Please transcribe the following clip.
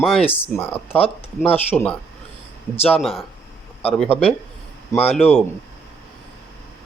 মা ইসমা অর্থাৎ না শোনা, জানা আরবি হবে মালুম।